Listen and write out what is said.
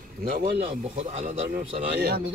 نه والا، به خدا الان دارم میام صنایع.